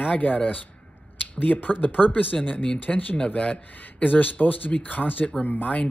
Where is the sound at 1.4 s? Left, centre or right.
Left.